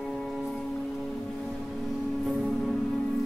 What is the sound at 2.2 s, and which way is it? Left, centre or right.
Music, centre.